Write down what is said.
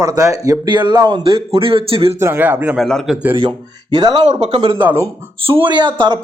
படத்தை எப்படியெல்லாம் வந்து குறி வச்சு வீழ்த்துனாங்க அப்படின்னு நம்ம எல்லாருக்கும் தெரியும். இதெல்லாம் ஒரு பக்கம் இருந்தாலும் சூர்யா தரப்பு.